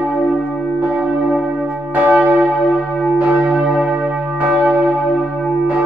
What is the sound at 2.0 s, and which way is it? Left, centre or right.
Church bell, right.